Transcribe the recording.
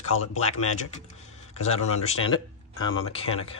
Call it black magic, because I don't understand it. I'm a mechanic.